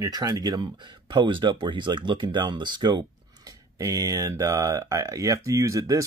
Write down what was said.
You're trying to get him posed up where he's like looking down the scope, and you have to use it this